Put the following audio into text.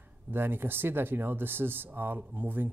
Then you can see that, you know, this is all moving.